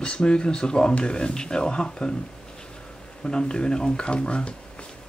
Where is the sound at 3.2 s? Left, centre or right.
Left.